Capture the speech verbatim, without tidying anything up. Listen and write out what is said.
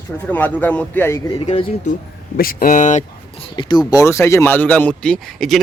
ছোটো ছোটো মা দুর্গার মূর্তি, আর এদিকে রয়েছে কিন্তু বেশ একটু বড় সাইজের মা দুর্গার মূর্তি। এই।